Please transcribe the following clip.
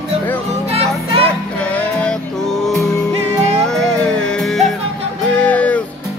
Meu lugar secreto. Deus.